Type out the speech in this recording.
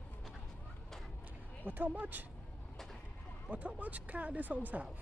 But how much car this house have?